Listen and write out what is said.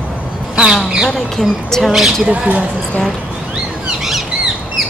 What I can tell to the viewers is that.